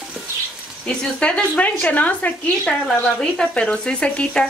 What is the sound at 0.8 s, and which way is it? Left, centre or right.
Speech, centre.